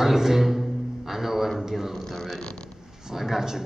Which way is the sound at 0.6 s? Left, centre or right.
Centre.